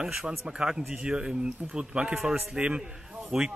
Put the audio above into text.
Langschwanzmakaken, die hier im Ubud Monkey Forest leben, ruhig